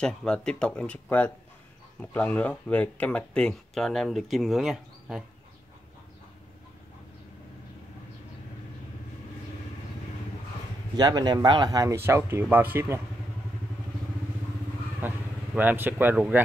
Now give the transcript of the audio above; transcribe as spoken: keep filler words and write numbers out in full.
Và tiếp tục em sẽ quay một lần nữa về cái mặt tiền cho anh em được chiêm ngưỡng nha. Đây. Giá bên em bán là hai mươi sáu triệu bao ship nha. Đây. Và em sẽ quay ruột gan.